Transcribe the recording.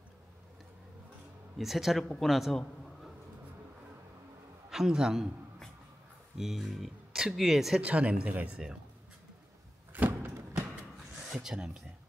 이 새 차를 뽑고 나서 항상 이 특유의 세차 냄새가 있어요. 세차 냄새.